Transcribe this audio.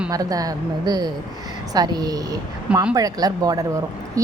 இது சாரி மாம்பழ colour border வரும்.